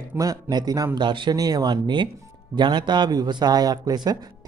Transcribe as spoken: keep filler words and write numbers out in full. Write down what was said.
නැතිනම් දර්ශනය වන්නේ ජනතා ව්‍යවසායක් ලෙස.